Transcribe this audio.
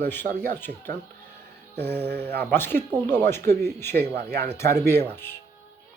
Arkadaşlar gerçekten ya basketbolda başka bir şey var. Yani terbiye var.